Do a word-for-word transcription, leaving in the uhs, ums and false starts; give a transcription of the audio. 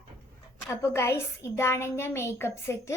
അപ്പോൾ ഗൈസ്, ഇതാണ് എന്റെ മേക്കപ്പ് സെറ്റ്.